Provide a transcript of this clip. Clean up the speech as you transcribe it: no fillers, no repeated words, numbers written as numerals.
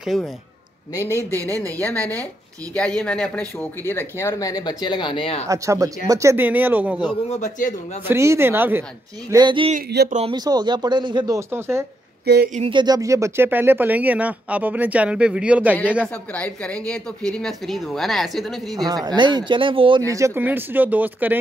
रखे हुए हैं? नहीं, देने नहीं है मैंने, ठीक है। ये मैंने अपने शौक के लिए रखे हैं और मैंने बच्चे लगाने हैं। अच्छा, बच्चे देने हैं लोगों को? लोगों को बच्चे दूंगा। फ्री देना फिर। हाँ, ले जी, ये प्रॉमिस हो गया पढ़े लिखे दोस्तों से कि इनके जब ये बच्चे पहले पलेंगे ना, आप अपने चैनल पे वीडियो लगाइएगा। सब्सक्राइब करेंगे तो फिर ही मैं फ्री दूंगा ना, ऐसे तो नहीं फ्री दे सकता। नहीं, चलें, वो नीचे कमेंट्स जो दोस्त करेंगे।